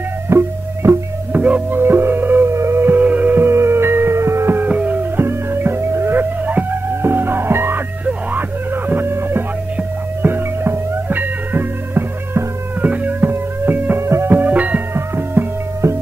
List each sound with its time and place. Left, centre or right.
0.3 s music: right
1.3 s music: right
1.8 s music: right
2.5 s music: right
4.6 s music: right
6.4 s music: right
6.9 s music: right
8.0 s music: right
12.9 s music: right
14.0 s music: right
14.3 s music: right
15.0 s music: right